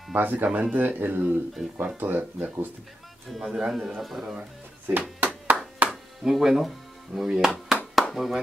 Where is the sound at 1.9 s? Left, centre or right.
Right.